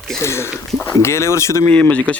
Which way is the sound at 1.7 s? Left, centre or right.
Left.